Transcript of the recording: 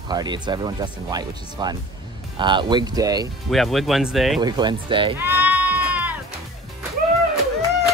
Party. So everyone dressed in white, which is fun. Wig Day. We have Wig Wednesday. Wig Wednesday.